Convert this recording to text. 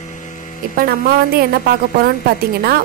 இப்போ நம்ம வந்து என்ன பார்க்க போகிறோம்னு பார்த்தீங்கன்னா,